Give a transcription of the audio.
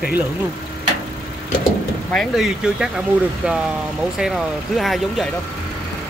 Kỹ lưỡng luôn. Bán đi chưa chắc đã mua được mẫu xe nào thứ hai giống vậy đâu.